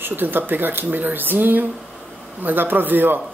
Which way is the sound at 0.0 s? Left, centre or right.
Right.